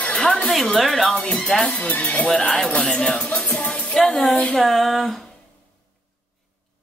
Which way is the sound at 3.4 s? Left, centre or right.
Left.